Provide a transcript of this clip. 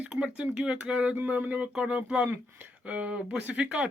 Мартинків, яка не виконує план бусифікації.